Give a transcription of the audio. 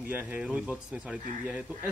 दिया है, रोहित वत्स ने 3.5 दिया है। तो।